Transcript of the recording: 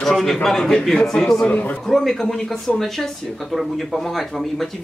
Что у них маленькие пенсии, и все. Кроме коммуникационной части, которая будет помогать вам и мотивировать.